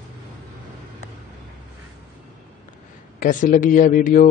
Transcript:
कैसी लगी यह वीडियो?